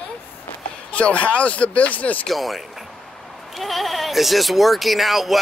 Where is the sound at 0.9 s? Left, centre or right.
Left.